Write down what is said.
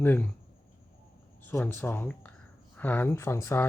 1 ส่วน 2 หารฝั่งซ้าย